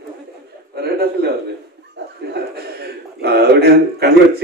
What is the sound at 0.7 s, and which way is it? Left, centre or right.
A man's voice, right.